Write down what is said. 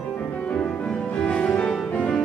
(no speech)